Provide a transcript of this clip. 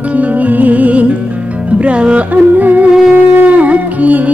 King bral anaki.